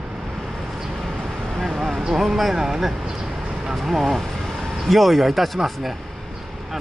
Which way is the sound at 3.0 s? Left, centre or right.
Right.